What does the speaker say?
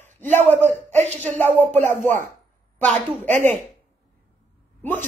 Là où elle cherche là où on peut la voir. Partout, elle est. Moi,